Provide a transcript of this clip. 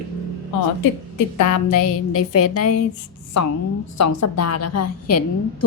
อ๋อติดตามในเฟซได้2 สัปดาห์แล้วค่ะ เห็น